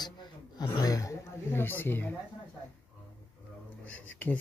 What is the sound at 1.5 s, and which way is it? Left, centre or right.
Speech, left.